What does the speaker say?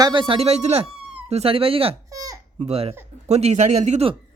काय पाहिजे? साडी पाहिजे तुला? तुला साडी पाहिजे का? बरं, कोणती ही साडी घालती का तू?